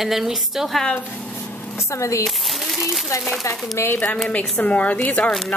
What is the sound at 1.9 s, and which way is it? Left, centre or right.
Speech, left.